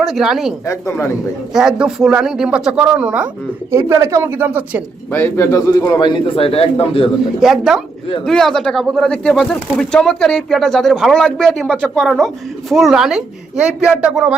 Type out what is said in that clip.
Running? একদম running ভাই। একদম ফুল রানিং, ডিম বাচ্চা করানো না। এই পেয়ারটা কেমন কি দাম চাচ্ছেন? ভাই, এই পেয়ারটা যদি কোনো ভাই নিতে চায়, এটা একদম 2000 টাকা। একদম 2000 টাকা। বন্ধুরা দেখতে পাচ্ছেন, খুবই চমৎকার এই পেয়ারটা, যাদের ভালো লাগবে ডিম বাচ্চা করানো ফুল রানিং এই পেয়ারটা কোনো।